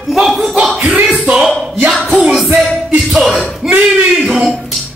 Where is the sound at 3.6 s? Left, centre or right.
Centre.